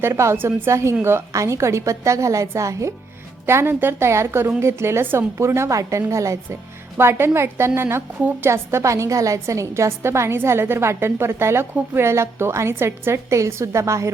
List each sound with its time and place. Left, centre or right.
0.0 s a woman's voice: right
3.4 s a woman's voice: right